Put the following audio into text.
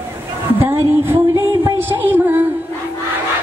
दारी फुले बैसैमा।